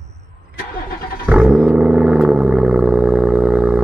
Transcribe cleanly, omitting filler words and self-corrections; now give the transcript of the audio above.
(no speech)